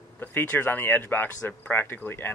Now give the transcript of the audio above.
The features on the EdgeBoxes are practically